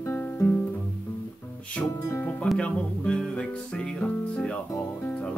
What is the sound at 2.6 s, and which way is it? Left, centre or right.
Speech, centre.